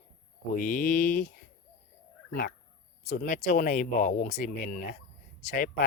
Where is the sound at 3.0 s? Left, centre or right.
Left.